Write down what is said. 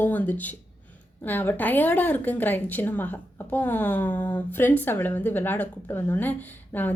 வந்துடுச்சு. அவள் டயர்டாக இருக்குங்கிறா என் சின்ன மகள். அப்போ ஃப்ரெண்ட்ஸ் அவளை வந்து விளாட கூப்பிட்டு வந்தோடனே நான்.